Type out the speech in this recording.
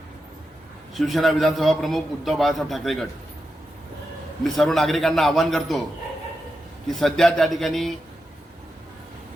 शिवसेना विधानसभा प्रमुख उद्धव बाळासाहेब ठाकरे गट. मी सर्व नागरिकांना आवाहन करतो की सध्या त्या ठिकाणी.